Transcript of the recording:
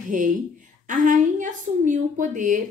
Rei, a rainha assumiu o poder.